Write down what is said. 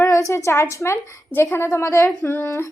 রয়েছে চার্চম্যান, যেখানে তোমাদের